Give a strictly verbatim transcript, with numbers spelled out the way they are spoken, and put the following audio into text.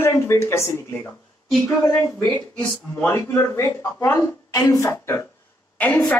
Weight कैसे निकलेगा? Equivalent weight is molecular weight upon N factor. N factor.